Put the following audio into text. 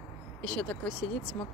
Еще такой сидит, смакует.